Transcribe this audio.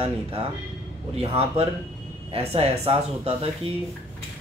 नहीं था और यहाँ पर ऐसा एहसास होता था कि।